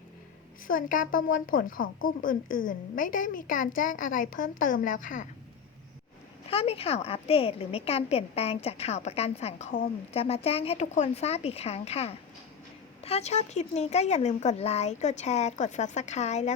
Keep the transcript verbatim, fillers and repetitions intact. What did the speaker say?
ส่วนการประมวลผลของกลุ่มอื่น ๆ ไม่ได้มีการแจ้งอะไรเพิ่มเติมแล้วค่ะ ถ้ามีข่าวอัปเดตหรือมีการเปลี่ยนแปลงจากข่าวประกันสังคม จะมาแจ้งให้ทุกคนทราบอีกครั้งค่ะ ถ้าชอบคลิปนี้ก็อย่าลืมกดไลค์ กดแชร์ กด Subscribe และ